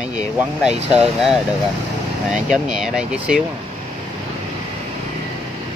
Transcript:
Cái gì quấn đây sơn đó là được rồi. Chớm nhẹ đây chút xíu.